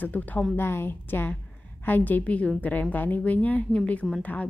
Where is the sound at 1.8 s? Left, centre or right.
Left.